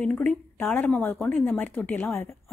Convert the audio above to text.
Including டாலரமா கொண்டு இந்த மாதிரி தொட்டியெல்லாம்.